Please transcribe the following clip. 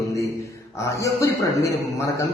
ఉంది. Every product మీరు మన కంపెనీ.